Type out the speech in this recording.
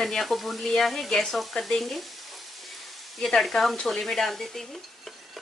धनिया को भून लिया है, गैस ऑफ कर देंगे। ये तड़का हम छोले में डाल देते हैं।